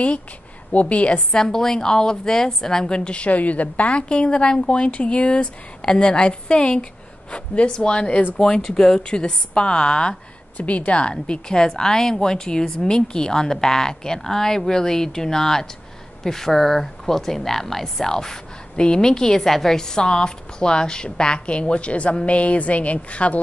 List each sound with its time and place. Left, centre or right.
0.7 s a woman's voice: left
1.4 s a woman's voice: centre
3.3 s a woman's voice: left
4.1 s speech: left
10.6 s a woman's voice: left